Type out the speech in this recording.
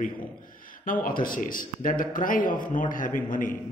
Home. Now author says that the cry of not having money.